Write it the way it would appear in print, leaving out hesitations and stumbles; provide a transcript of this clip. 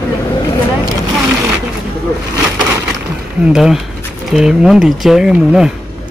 Đó thì muốn đi chơi cái mù nữa.